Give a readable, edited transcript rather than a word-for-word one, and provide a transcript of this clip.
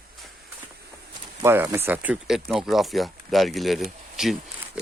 Baya mesela Türk Etnografya dergileri, Cin.